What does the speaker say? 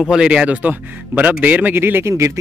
Snowfall area है दोस्तों। बर्फ देर में गिरी लेकिन गिरती।